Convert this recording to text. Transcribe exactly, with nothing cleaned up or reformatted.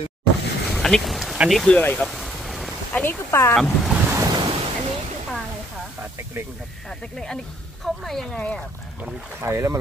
อันนี้อันนี้คืออะไรครับ อันนี้คือปลา อันนี้คือปลาอะไรคะ ปลาเต็กเล้งครับ ปลาเล็กๆอันนี้เข้ามายังไงอ่ะ มันไข่แล้วมัน